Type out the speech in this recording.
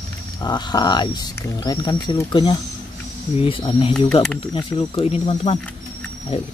Aha, keren kan si Lukenya. Wis, aneh juga bentuknya si Luke ini teman-teman. Ayo.